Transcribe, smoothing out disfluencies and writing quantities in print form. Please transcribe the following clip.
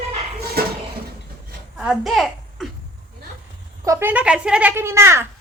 ಅದೇ ಕೊಪ್ಪಳಿಂದ ಕಳ್ಸಿರೋದು ಯಾಕೆ ನೀನ?